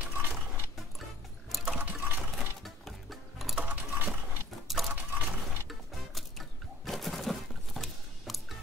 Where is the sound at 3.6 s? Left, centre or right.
Right.